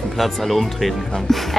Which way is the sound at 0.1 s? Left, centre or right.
Centre.